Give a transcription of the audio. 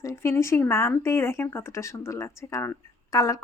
Finishing না আনতেই দেখেন কতটা সুন্দর লাগছে, কারণ কালার।